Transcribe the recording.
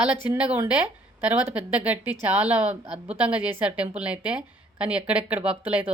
చాలా చిన్నగా ఉండే, తర్వాత పెద్ద గట్టి చాలా అద్భుతంగా చేశారు టెంపుల్ని అయితే. కానీ ఎక్కడెక్కడ భక్తులు అయితే.